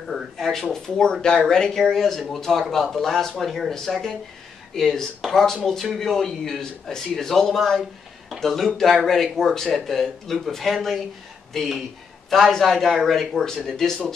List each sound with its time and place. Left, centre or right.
0.1 s a man's voice: centre